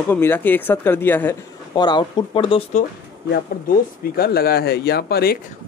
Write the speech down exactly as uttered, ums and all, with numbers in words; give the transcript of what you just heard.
को मिला के एक साथ कर दिया है। और आउटपुट पर दोस्तों यहाँ पर दो स्पीकर लगाया है, यहाँ पर एक।